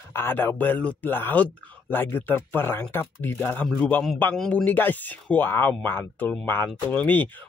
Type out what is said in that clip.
Ada belut laut lagi terperangkap di dalam lubang bambu nih guys. Wah, mantul-mantul nih.